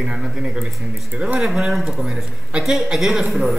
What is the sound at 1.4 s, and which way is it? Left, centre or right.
Speech, centre.